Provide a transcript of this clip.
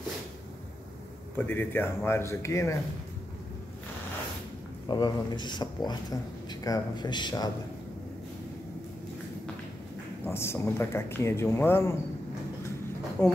Poderia ter armários aqui, né? Provavelmente essa porta ficava fechada. Nossa, muita caquinha de humano.